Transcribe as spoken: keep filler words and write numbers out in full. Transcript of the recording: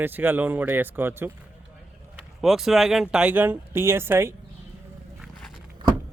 ఫ్రెష్గా లోన్ కూడా చేసుకోవచ్చు. Volks wagon Taigun TSI.